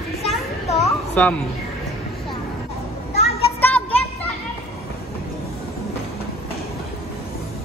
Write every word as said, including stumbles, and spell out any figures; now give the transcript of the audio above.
Sam to? Sam. Dog, get dog, get.